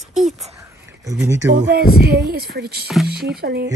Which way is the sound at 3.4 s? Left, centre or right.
Right.